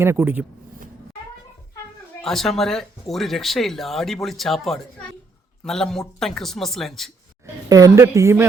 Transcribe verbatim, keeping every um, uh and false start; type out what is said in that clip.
ഇങ്ങനെ കുടിക്കും. ആശാന്മാരെ, ഒരു രക്ഷയില്ല, അടിപൊളി ചാപ്പാട്, നല്ല മുട്ടൻ ക്രിസ്മസ് ലഞ്ച്. എന്റെ ടീമെ.